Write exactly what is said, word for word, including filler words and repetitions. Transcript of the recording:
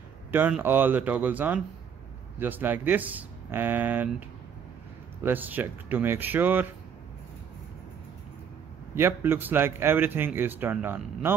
Turn all the toggles on just like this, and let's check to make sure. Yep, looks like everything is turned on. Now.